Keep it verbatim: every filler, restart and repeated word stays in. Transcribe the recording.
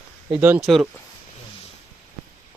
ಇದೊಂಚೂರು.